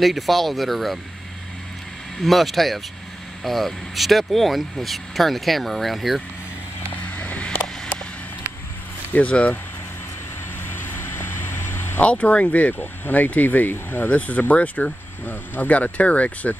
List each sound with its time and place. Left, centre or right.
0.0 s speech: centre
2.1 s speech: centre
7.1 s vehicle: left
9.1 s speech: left
10.7 s vehicle: left
12.0 s speech: left
14.0 s speech: left